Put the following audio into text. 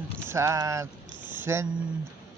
Zazen.